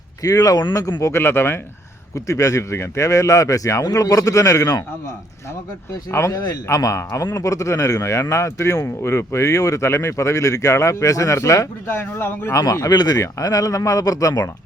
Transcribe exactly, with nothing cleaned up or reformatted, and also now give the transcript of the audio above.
கீழே ஒன்றுக்கும் போக்கில்லாதவன் குத்தி பேசிகிட்டு இருக்கேன், தேவையில்லாத பேசி அவங்களும் பொறுத்துட்டு தானே இருக்கணும். ஆமாம், நமக்கு பேச அவங்க தேவையில்லை. ஆமாம், அவங்களும் பொறுத்துட்டு தானே இருக்கணும். ஏன்னா தெரியும், ஒரு பெரிய ஒரு தலைமை பதவியில் இருக்காளா பேசுற நேரத்தில் இப்படி தான் அவங்களுக்கு ஆமாம், அவங்களுக்கு தெரியும். அதனால நம்ம அதை பொறுத்து தான் போகணும்.